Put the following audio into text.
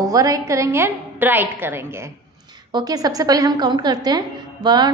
Overwrite करेंगे and right करेंगे। Okay, सबसे पहले हम काउंट करते हैं 1।